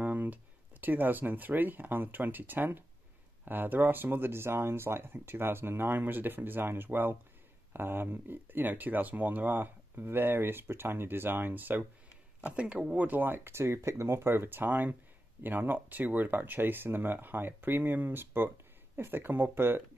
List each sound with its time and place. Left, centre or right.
0.0 s speech: right